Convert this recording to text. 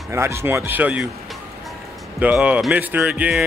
And I just wanted to show you the mister again.